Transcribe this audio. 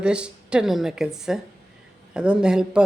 ಅದಷ್ಟೇ ನನ್ನ ಕೆಲಸ. ಅದೊಂದು ಹೆಲ್ಪ್.